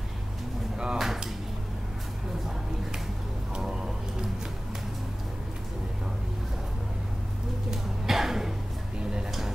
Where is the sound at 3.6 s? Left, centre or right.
Centre.